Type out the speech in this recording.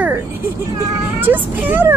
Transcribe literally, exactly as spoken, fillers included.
Just pet her.